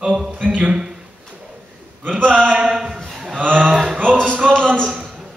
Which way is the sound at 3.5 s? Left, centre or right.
Right.